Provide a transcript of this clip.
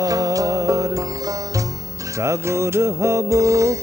সাগর হব।